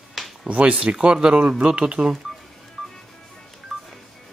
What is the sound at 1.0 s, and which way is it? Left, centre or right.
Speech, right.